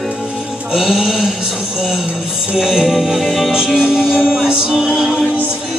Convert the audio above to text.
Eyes without a face.